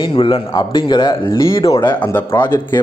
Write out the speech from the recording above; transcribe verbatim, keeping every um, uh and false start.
Main villain அப்படிங்கிற லீடோட அந்த project K.